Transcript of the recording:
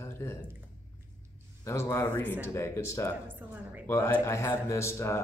About it. That was a lot of reading today. Good stuff. That was a lot of reading. Well, I have missed.